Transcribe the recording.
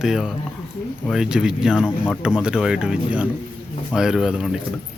వైద్య విజ్ఞానం, మొట్టమొదటి వైద్య విజ్ఞానం ఆయుర్వేదం అండి ఇక్కడ.